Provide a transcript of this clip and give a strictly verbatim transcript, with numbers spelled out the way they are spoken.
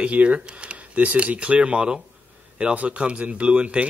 Here, this is a clear model. It also comes in blue and pink.